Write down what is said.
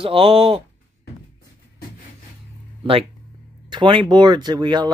All like 20 boards that we got